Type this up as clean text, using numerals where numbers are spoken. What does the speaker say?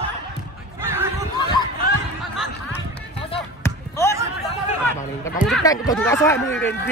Bóng rất nhanh của cầu thủ áo số 20 bên.